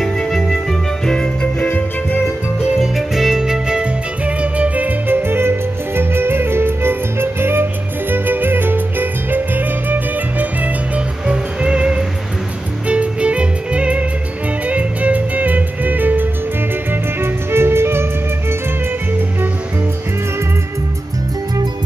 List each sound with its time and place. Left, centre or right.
0.0 s music: centre
2.8 s music: centre; by 18.0 s right